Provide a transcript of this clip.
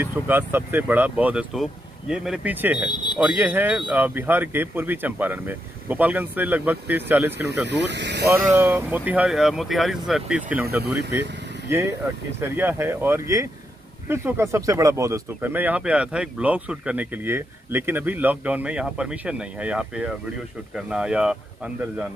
विश्व का सबसे बड़ा बौद्ध स्तूप ये मेरे पीछे है और ये है बिहार के पूर्वी चंपारण में, गोपालगंज से लगभग 30-40 किलोमीटर दूर और मोतिहारी से 30 किलोमीटर दूरी पे ये केसरिया है और ये विश्व का सबसे बड़ा बौद्ध स्तूप है। मैं यहाँ पे आया था एक ब्लॉग शूट करने के लिए, लेकिन अभी लॉकडाउन में यहाँ परमिशन नहीं है यहाँ पे वीडियो शूट करना या अंदर जाना।